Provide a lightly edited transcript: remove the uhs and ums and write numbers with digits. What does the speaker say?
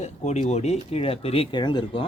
கொடி ஓடி கீழே பெரிய கிழங்கு இருக்கும்.